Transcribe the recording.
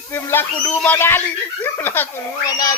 Simla Kullu Manali, Shimla Kullu Manali.